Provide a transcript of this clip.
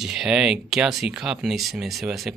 है। क्या सीखा आपने इसमें से वैसे?